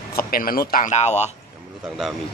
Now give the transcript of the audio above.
เขาเป็นมนุษย์ต่างดาวเหรอ มนุษย์ต่างดาวมี